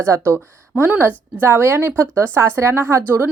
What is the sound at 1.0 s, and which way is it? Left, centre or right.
Speech, right.